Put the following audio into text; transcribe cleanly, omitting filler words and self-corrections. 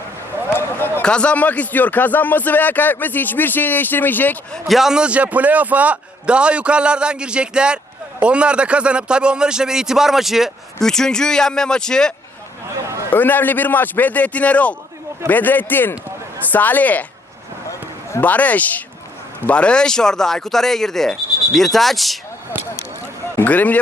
Kazanmak istiyor. Kazanması veya kaybetmesi hiçbir şeyi değiştirmeyecek. Yalnızca playoff'a daha yukarılardan girecekler. Onlar da kazanıp tabii onlar için de bir itibar maçı. Üçüncüyü yenme maçı. Önemli bir maç. Bedrettin Erol. Bedrettin. Salih. Barış. Barış orada. Aykut araya girdi. Bir taç. Grimli.